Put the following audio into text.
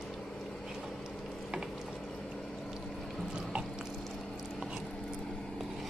(no speech)